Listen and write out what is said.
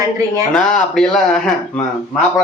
நன்றிங்க. அண்ணா அப்படியெல்லாம் மாப்பிள்ளை.